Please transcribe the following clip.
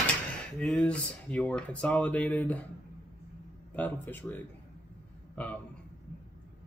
Is your consolidated paddlefish rig.